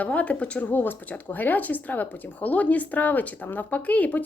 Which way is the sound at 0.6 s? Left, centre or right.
Left.